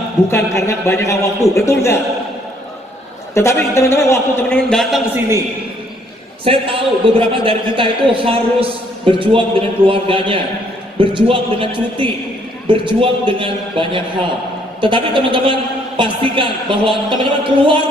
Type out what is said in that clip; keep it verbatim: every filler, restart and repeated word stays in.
Bukan karena kebanyakan waktu, betul nggak? Tetapi teman-teman, waktu teman-teman datang ke sini, saya tahu beberapa dari kita itu harus berjuang dengan keluarganya, berjuang dengan cuti, berjuang dengan banyak hal. Tetapi teman-teman pastikan bahwa teman-teman keluar.